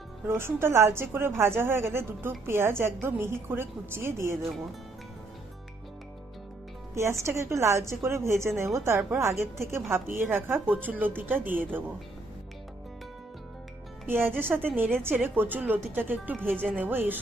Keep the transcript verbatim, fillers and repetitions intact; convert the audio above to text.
রসুনটা লালচে করে ভাজা হয়ে গেলে দুটো পেঁয়াজ একদম মিহি করে কুচিয়ে দিয়ে দেবো। পেঁয়াজটাকে একটু লালচে করে ভেজে নেব। তারপর আগের থেকে ভাপিয়ে রাখা কচুর লতিটা দিয়ে দেবো। পেঁয়াজের সাথে নেড়ে চেড়ে কচুর লতিটাকে একটু ভেজে নেব। এই।